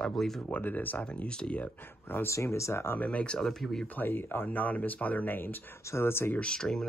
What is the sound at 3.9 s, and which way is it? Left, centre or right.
Speech, left.